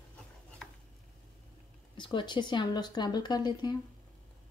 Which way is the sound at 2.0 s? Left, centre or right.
Centre.